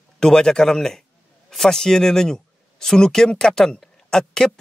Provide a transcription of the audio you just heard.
Touba ca kanam ne fas yéene nañu sunu kéem kattan ak képp.